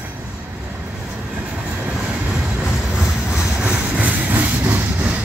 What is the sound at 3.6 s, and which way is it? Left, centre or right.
Vehicle, right.